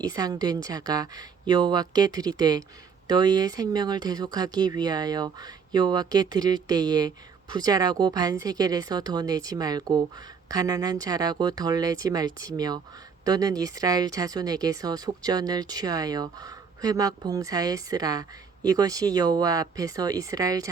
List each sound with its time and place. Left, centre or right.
0.0 s speech: centre